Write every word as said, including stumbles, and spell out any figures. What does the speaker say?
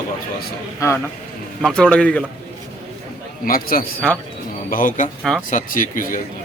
पाचवा असं. हा ना, मागचा एवढा किती गेला? मागचा हा. अं, भाव का? हा. सातशे एकवीस गेला.